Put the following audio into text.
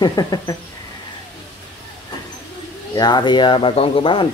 Dạ thì bà con cô bác anh.